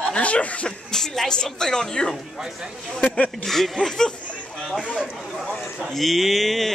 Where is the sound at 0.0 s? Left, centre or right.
Left.